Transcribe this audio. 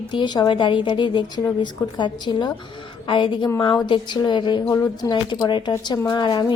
দিয়ে সবাই দাঁড়িয়ে দাঁড়িয়ে দেখছিল, বিস্কুট খাচ্ছিল। আর এদিকে মাও দেখছিল, এর হলুদ নাইটি পরা এটা হচ্ছে মা আর আমি।